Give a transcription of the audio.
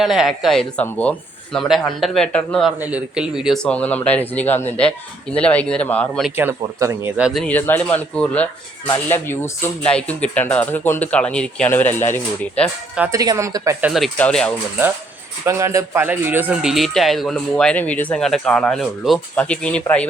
ഹാക്കായത് സംഭവം. നമ്മുടെ ഹണ്ടർ വേട്ടർ എന്ന് പറഞ്ഞ lyrical video song നമ്മുടെ രജനീകാന്തിന്റെ ഇന്നലെ വൈകുന്നേരം 6 മണിക്കാണ് പുറത്തിറങ്ങിയത്. അതിന് 24 മണിക്കൂറിൽ നല്ല വ്യൂസും ലൈക്കും കിട്ടേണ്ടത്, അതൊക്കെ കൊണ്ട് കളഞ്ഞിരിക്കുകയാണ് ഇവരെല്ലാവരും കൂടിയിട്ട്. കാത്തിരിക്കാൻ നമുക്ക് പെട്ടെന്ന് റിക്കവറി ആവുമെന്ന്. ഇപ്പം കണ്ട് പല വീഡിയോസും ഡിലീറ്റ് ആയതുകൊണ്ട് 3000 വീഡിയോസ് എങ്ങാണ്ട് കാണാനേ ഉള്ളൂ. ബാക്കിയൊക്കെ ഇനി പ്രൈവറ്റ്.